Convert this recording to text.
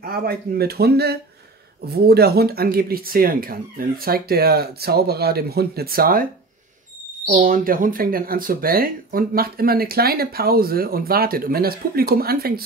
Arbeiten mit Hunde, wo der Hund angeblich zählen kann. Dann zeigt der Zauberer dem Hund eine Zahl und der Hund fängt dann an zu bellen und macht immer eine kleine Pause und wartet. Und wenn das Publikum anfängt